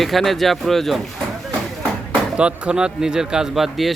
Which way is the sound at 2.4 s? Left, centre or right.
Centre.